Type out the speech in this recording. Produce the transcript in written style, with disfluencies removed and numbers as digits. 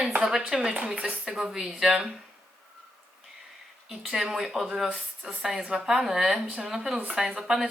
Zobaczymy, czy mi coś z tego wyjdzie. I czy mój odrost zostanie złapany. Myślę, że na pewno zostanie złapany.